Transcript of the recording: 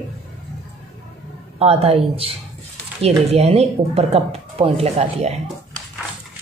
आधा इंच ये ले लिया है, ऊपर का पॉइंट लगा दिया है।